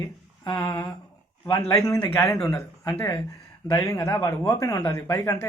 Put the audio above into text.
వాని లైఫ్ మీద గ్యారెంటీ ఉండదు. అంటే డ్రైవింగ్ కదా, వాడు ఓపెన్గా ఉంటుంది. బైక్ అంటే.